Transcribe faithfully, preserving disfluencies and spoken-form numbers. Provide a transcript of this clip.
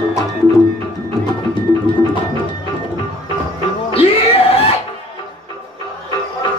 Iya.